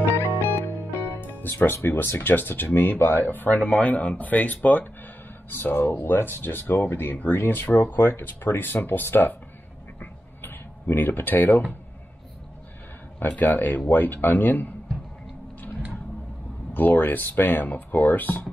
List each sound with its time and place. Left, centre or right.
0.9 s music: left
2.0 s speech: left
2.3 s speech: left
5.5 s speech: left
9.9 s a sound: left
13.4 s speech: left
16.7 s speech: left
17.6 s speech: left